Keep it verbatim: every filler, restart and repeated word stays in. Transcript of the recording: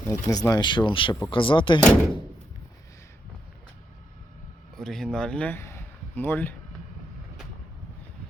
Навіть не знаю, що вам ще показати. Оригінальне нуль.